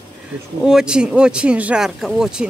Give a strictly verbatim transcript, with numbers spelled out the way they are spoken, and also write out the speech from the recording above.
Очень, очень жарко, очень.